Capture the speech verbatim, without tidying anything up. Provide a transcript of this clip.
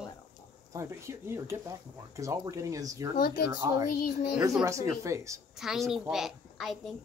All right, but here, here, get back more, because all we're getting is your, your Look, it's eye. Luigi's Mansion There's the rest of your three. face. Tiny bit, I think.